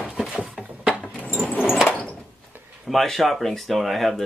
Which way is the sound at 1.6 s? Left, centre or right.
Centre.